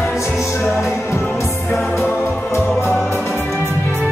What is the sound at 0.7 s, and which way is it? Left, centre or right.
Music, left.